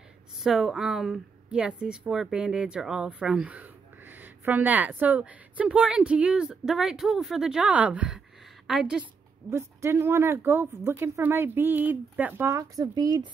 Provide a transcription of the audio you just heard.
So, yes, these 4 Band-Aids are all from that. So it's important to use the right tool for the job. I just didn't want to go looking for my bead, that box of bead.